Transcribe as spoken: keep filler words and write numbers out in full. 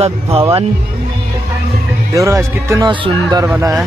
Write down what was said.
भवन देखो गाइस कितना सुंदर बना है।